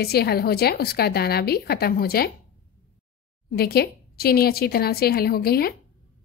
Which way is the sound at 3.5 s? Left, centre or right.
Left.